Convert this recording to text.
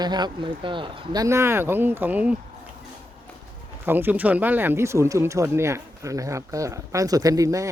นะครับ มันก็ด้านหน้าของชุมชนบ้านแหลมที่ศูนย์ชุมชนเนี่ยนะครับ ก็บ้านสุดแผ่นดินแม่